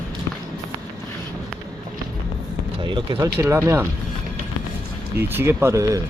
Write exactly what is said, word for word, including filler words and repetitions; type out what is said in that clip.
자, 이렇게 설치를 하면 이 지게바를